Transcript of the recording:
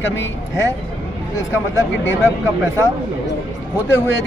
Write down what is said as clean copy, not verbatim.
कमी है तो इसका मतलब कि डीएमएफ का पैसा होते हुए।